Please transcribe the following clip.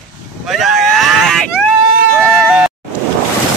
मजा आ गया।